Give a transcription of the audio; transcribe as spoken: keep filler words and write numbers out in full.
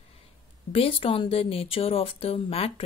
Based on the nature of the matrix.